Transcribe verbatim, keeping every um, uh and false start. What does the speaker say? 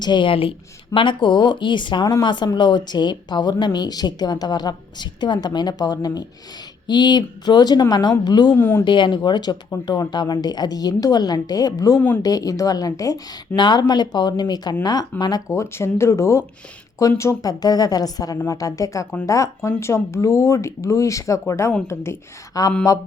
చేయాలి. మనకు ఈ శ్రావణ మాసంలో వచ్చే పౌర్ణమి శక్తివంత వర శక్తివంతమైన పౌర్ణమి. ఈ రోజున మనం blue moon day అని కూడా చెప్పుకుంటూ ఉంటామండి. అది ఎందువల్లంటే, blue moon day ఎందువల్లంటే normal పౌర్ణమి కన్నా మనకు చంద్రుడు కొంచెం పెద్దగా తెలుస్తారనమాట. అంతేకాకుండా కొంచెం బ్లూ బ్లూయిష్గా కూడా ఉంటుంది. ఆ మబ్బు.